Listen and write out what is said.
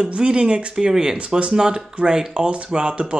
The reading experience was not great all throughout the book.